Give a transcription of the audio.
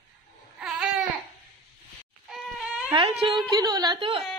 Hal chu kilo la tu.